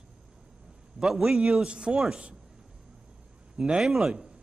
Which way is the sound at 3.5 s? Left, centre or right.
Centre.